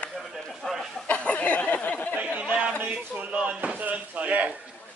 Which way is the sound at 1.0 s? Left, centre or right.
Left.